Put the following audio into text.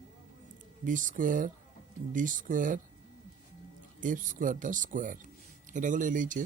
B square D square F square তার square. এটা হলো এলএইচএস।